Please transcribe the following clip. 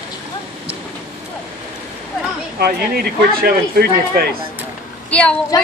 You need to quit shoving food in your face. Yeah, well,